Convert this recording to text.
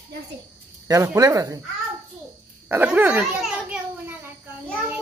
Yo sí. ¿Y a las culebras, sí? A las culebras, sí. Yo toqué una anaconda.